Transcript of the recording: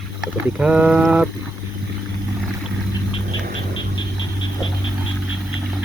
สวัสดีครับ